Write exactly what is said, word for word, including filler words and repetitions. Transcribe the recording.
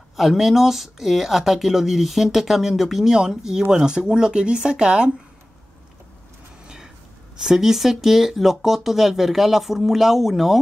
Al menos eh, hasta que los dirigentes cambien de opinión. Y bueno, según lo que dice acá, se dice que los costos de albergar la Fórmula uno.